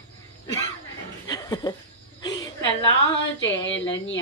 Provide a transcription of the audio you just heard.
Là lo trẻ là nhiều.